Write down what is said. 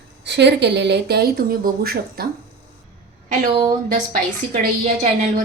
Share केलेल्या आहे, त्याही तुम्ही बघू शकता. Hello, the spicy कढई या चॅनलवर.